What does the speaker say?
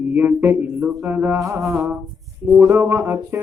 ఈ అంటే ఇల్లు కదా. మూడవ అక్షరం.